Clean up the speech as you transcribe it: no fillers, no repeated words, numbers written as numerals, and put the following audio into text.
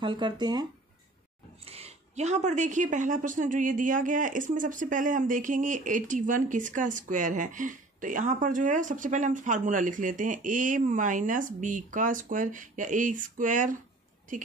हल करते हैं। यहाँ पर देखिए पहला प्रश्न जो ये दिया गया है, इसमें सबसे पहले हम देखेंगे 81 किसका स्क्वायर है। तो यहाँ पर जो है सबसे पहले हम फार्मूला लिख लेते हैं, a minus B का स्क्वायर या ए स्क्वायर, ठीक।